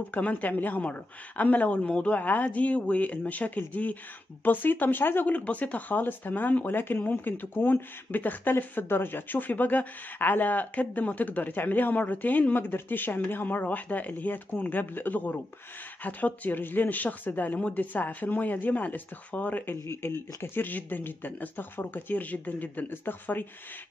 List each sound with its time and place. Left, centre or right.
0.1 s speech: left
5.3 s speech: left
20.0 s speech: left
20.5 s speech: left